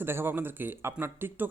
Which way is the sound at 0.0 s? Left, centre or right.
Right.